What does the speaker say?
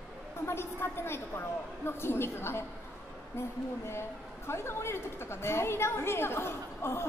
あまり使ってないところの筋肉がね、もうね、階段降りる時とかね、階段降りる時。あ。